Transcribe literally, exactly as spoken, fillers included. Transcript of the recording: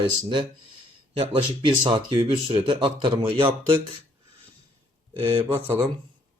Sayesinde yaklaşık bir saat gibi bir sürede aktarımı yaptık. Ee, bakalım.